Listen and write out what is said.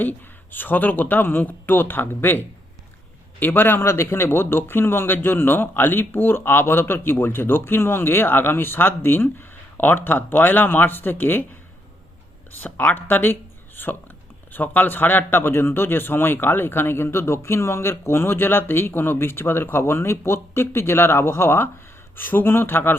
সতর্কতা মুক্ত থাকবে। এবারে আমরা দেখে নেব দক্ষিণবঙ্গের জন্য আলিপুর আবহাওয়া দপ্তর কী বলছে। দক্ষিণবঙ্গে আগামী 7 দিন অর্থাৎ 1 মার্চ থেকে 8 তারিখ সকাল 8:30 পর্যন্ত যে সময়কাল, এখানে কিন্তু দক্ষিণবঙ্গের কোনো জেলাতেই কোনো বৃষ্টিপাতের খবর নেই। প্রত্যেকটি জেলার আবহাওয়া শুকনো থাকার।